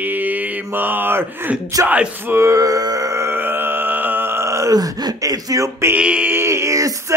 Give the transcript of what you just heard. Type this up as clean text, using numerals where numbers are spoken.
More joyful if you be.